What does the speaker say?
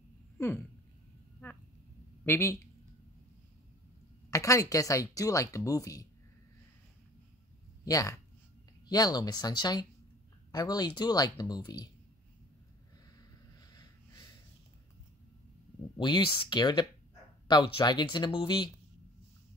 Maybe. I kinda guess I do like the movie. Yeah. Yeah, Little Miss Sunshine. I really do like the movie. Were you scared about dragons in the movie?